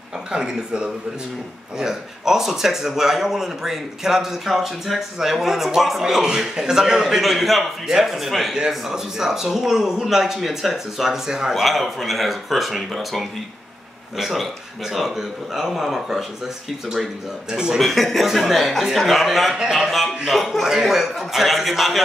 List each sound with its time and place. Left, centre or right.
0.3 s speech: centre
8.5 s speech: centre
17.7 s speech: centre